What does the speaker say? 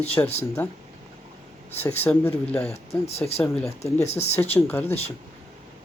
İçerisinden 81 vilayetten, 80 vilayetten neyse seçin kardeşim.